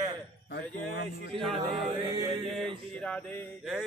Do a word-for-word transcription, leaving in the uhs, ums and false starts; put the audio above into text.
जय जय श्री राधे, जय जय श्री राधे। जय।